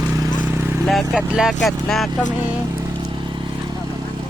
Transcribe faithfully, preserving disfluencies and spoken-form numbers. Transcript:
Lakad-lakad na kami.